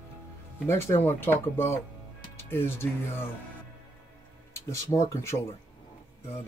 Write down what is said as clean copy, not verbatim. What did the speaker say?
The next thing I want to talk about is the smart controller. The